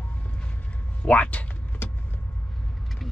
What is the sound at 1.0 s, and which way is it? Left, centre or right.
Speech, left.